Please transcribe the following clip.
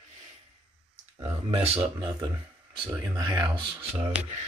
mess up nothing so in the house. So.